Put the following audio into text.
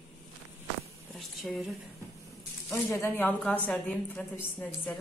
Biraz çevirip önceden yağlı kağıt serdiğim fırın tepsisine dizelim.